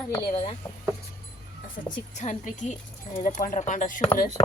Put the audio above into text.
झालेली आहे बघा. असं चिक छानपैकी झालेलं, पांढरा पांढरा शुभ्र.